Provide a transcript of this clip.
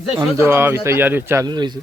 આમ જો આવી તૈયારીઓ ચાલુ રહી છે.